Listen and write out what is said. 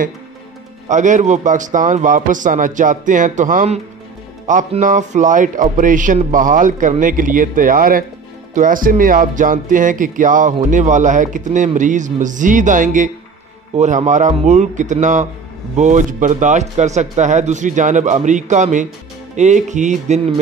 अगर वो पाकिस्तान वापस आना चाहते हैं तो हम अपना फ़्लाइट ऑपरेशन बहाल करने के लिए तैयार हैं। तो ऐसे में आप जानते हैं कि क्या होने वाला है, कितने मरीज़ मज़ीद आएंगे और हमारा मुल्क कितना बोझ बर्दाश्त कर सकता है। दूसरी जानिब अमेरिका में एक ही दिन में।